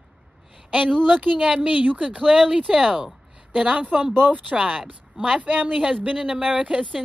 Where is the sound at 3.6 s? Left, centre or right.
Right.